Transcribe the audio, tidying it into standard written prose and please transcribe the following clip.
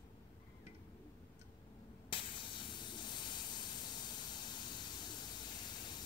(no speech)